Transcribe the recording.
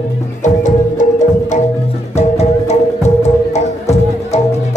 (no speech)